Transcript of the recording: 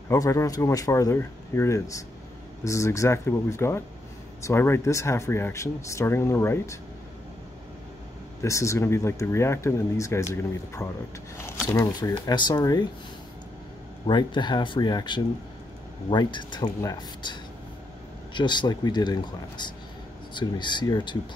However, I don't have to go much farther. Here it is. This is exactly what we've got. So I write this half reaction starting on the right. This is going to be like the reactant, and these guys are going to be the product. So remember, for your SRA, write the half reaction right to left, just like we did in class. It's going to be Cr2+.